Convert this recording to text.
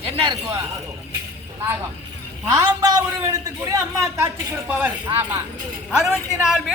என்ன இருக்கும்? நாகம். பாம்பா உருவெடுத்துக்கூடிய அம்மா காட்சி கொடுப்பவள். ஆமா. 64.